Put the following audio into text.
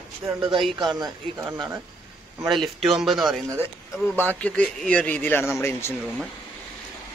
ഇത് കണ്ടതാ ഈ കാണുന്നതാണ് നമ്മുടെ ലിഫ്റ്റ് പമ്പ് എന്ന് പറയുന്നത്. അപ്പോൾ ബാക്കിയൊക്കെ ഈ ഒരു രീതിയിലാണ് നമ്മുടെ എൻജിൻ റൂം.